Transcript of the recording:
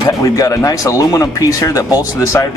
We've got a nice aluminum piece here that bolts to the side of